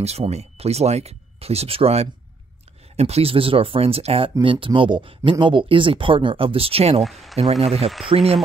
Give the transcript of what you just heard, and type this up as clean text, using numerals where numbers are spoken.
For me. Please like, please subscribe, and please visit our friends at Mint Mobile. Mint Mobile is a partner of this channel, and right now they have premium